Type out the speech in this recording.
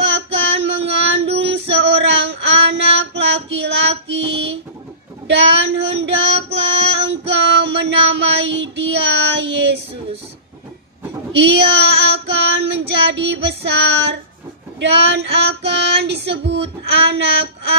Akan mengandung seorang anak laki-laki, dan hendaklah engkau menamai dia Yesus. Ia akan menjadi besar dan akan disebut Anak.